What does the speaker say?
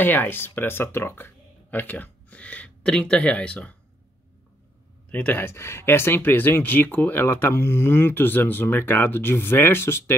Reais para essa troca. Aqui, ó. R$ 30, ó. R$ 30. Essa empresa eu indico, ela tá muitos anos no mercado, diversos